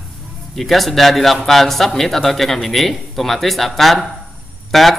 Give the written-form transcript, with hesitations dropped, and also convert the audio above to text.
Jika sudah dilakukan submit atau kirim ini, otomatis akan.